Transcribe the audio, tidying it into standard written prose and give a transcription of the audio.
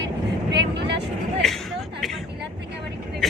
প্রেম লীলা শুরু হয়েছিল, তারপর লীলার থেকে আবার একটু।